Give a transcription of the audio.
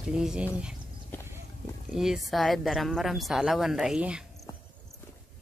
लीजिए, ये शायद धर्मशाला बन रही है।